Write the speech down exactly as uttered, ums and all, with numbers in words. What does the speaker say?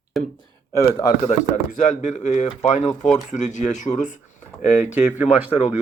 Evet arkadaşlar, güzel bir e, Final Four süreci yaşıyoruz. E, keyifli maçlar oluyor.